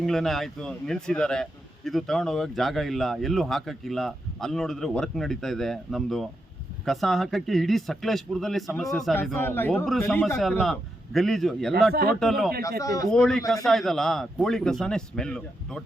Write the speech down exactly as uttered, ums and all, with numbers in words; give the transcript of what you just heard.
ತಿಂಗಳೇ ಆಯಿತು ನಿಲ್ಸಿದ್ದಾರೆ. ಇದು ತಗೊಂಡೋಗಕ್ಕೆ ಜಾಗ ಇಲ್ಲ, ಎಲ್ಲೂ ಹಾಕಕ್ಕಿಲ್ಲ. ಅಲ್ಲಿ ನೋಡಿದ್ರೆ ವರ್ಕ್ ನಡೀತಾ ಇದೆ. ನಮ್ಮದು ಕಸ ಹಾಕಕ್ಕೆ ಇಡೀ ಸಕಲೇಶ್ಪುರದಲ್ಲಿ ಸಮಸ್ಯೆ ಸರ್ ಇದು. ಒಬ್ರು ಸಮಸ್ಯೆ ಅಲ್ಲ, ಗಲೀಜು ಎಲ್ಲ ಟೋಟಲ್. ಕೋಳಿ ಕಸ ಇದಲ್ಲ, ಕೋಳಿ ಕಸನೇ ಸ್ಮೆಲ್ಲು.